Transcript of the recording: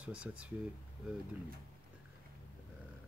Soit satisfait de lui.